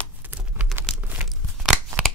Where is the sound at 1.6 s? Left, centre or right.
Centre.